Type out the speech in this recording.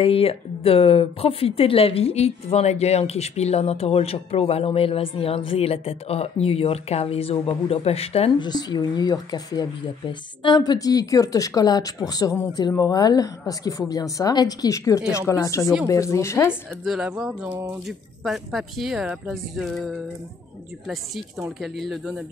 De profiter de la vie. Itt van egy olyan kis pillanat, ahol csak próbálom élvezni az életet a New York kávézóba Budapesten. Je suis au New York Café à Budapest. Un petit kürtőskalács pour se remonter le moral, parce qu'il faut bien ça. Egy kis kürtőskalács a jobb érzéshez. De l'avoir dans du papier à la place du plastique dans lequel il le donne.